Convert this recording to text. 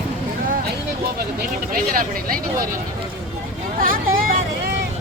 ಲೈನಿಗೆ ಹೋಗ್ಬೇಕು, ದಯವಿಟ್ಟು ಬೇಜಾರಾಗಬೇಡಿ, ಲೈನಿಗೆ ಹೋಗ್ರಿ.